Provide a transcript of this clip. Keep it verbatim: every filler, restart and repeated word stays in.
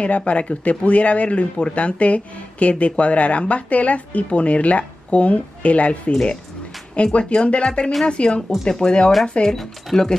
Para que usted pudiera ver lo importante que es de cuadrar ambas telas y ponerla con el alfiler. En cuestión de la terminación, usted puede ahora hacer lo que